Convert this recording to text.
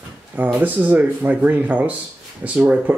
This is my greenhouse. This is where I put